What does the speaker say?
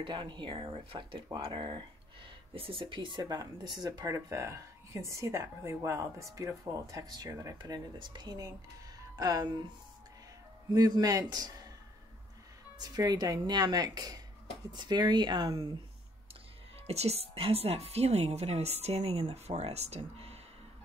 Down here, reflected water. This is a piece of, this is a part of the, you can see that really well, this beautiful texture that I put into this painting. Movement, it's very dynamic. It's very, it just has that feeling of when I was standing in the forest and